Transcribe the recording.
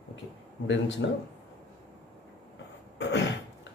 Okay, இப்படி இருந்துச்சுன்னா.